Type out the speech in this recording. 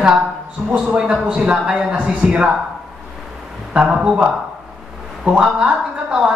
Sumusuway na po sila kaya nasisira. Tama po ba? Kung ang ating katawan